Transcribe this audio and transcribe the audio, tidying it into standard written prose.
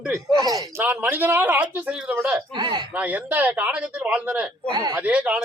நான் மனிதனாக ஆட்சி செய்வதை விட நான் எந்த கானகத்தில் வாழ்ந்தனே அதே கான.